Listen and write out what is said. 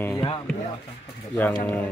Yang.